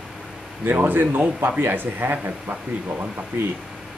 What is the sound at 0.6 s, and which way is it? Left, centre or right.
Speech, right.